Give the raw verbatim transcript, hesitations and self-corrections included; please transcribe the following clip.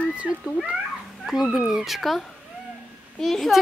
Цветут. Клубничка. Еще.